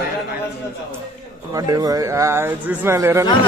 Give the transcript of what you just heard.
Birthday boy smile हेर नि।